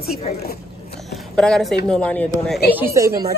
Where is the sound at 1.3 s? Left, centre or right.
Centre.